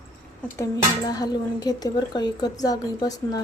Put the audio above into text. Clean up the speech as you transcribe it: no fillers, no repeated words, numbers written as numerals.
आता मी ह्याला हलवून घेते बरं का, एकच जागी बसणार.